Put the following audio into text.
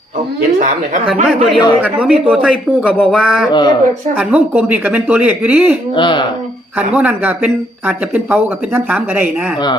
เอาเขียนสามหน่อยครับ ขันมาตัวเดียวขันว่ามีตัวใส่ปูก็บอกว่า เออ อันวงกลมนี่ก็เป็นตัวเลขอยู่ดิ เออ ขันว่านั่นก็เป็นอาจจะเป็นเปากับเป็นชั้นสามก็ได้นะ เออ